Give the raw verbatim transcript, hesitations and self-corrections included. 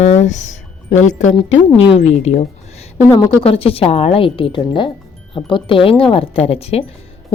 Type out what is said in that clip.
Welcome to new video. നമുക്ക് കുറച്ച് ചാള കിട്ടിയിട്ടുണ്ട്. അപ്പോൾ തേങ്ങ വറുത്തരച്ച്.